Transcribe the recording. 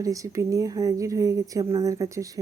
Recipe নিয়ে হাজির হয়ে গেছি আপনাদের কাছে।